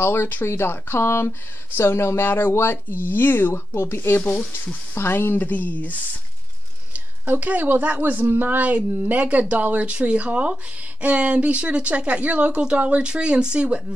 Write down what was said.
DollarTree.com. So no matter what, you will be able to find these. Okay, well, that was my mega Dollar Tree haul. And be sure to check out your local Dollar Tree and see what